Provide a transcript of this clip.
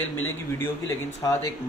मिलेगी वीडियो की, लेकिन साथ एक।